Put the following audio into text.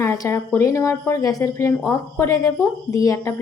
নাড়াচাড়া করে নেওয়ার পর গ্যাসের ফ্লেম অফ করে দেব। দিয়ে একটা